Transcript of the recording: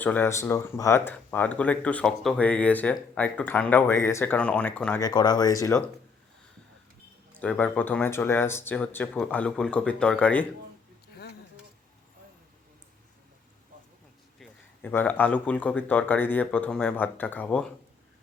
চলে আসলো ভাত। ভাতগুলো একটু শক্ত হয়ে গিয়েছে আর একটু ঠান্ডাও হয়ে গিয়েছে, কারণ অনেকক্ষণ আগে করা হয়েছিল। তো এবার প্রথমে চলে আসছে হচ্ছে আলু ফুলকপির তরকারি। এবার আলু ফুলকপির তরকারি দিয়ে প্রথমে ভাতটা খাবো।